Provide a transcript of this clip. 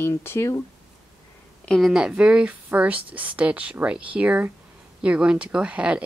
Chain 2, and in that very first stitch right here, you're going to go ahead